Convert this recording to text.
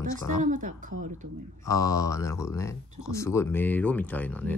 出したらまた変わると思います。ああ、なるほどね。すごい迷路みたいなね。